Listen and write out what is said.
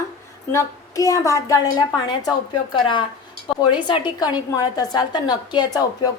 नक्की ह्या भात गाळलेल्या पाण्याचा उपयोग करा. पोळीसाठी कणिक मळत असाल तर नक्की याचा उपयोग.